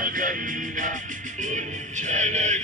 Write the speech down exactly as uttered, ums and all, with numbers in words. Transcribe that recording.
Ganga. Uchchal.